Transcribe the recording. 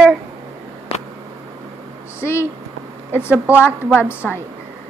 See? It's a blocked website.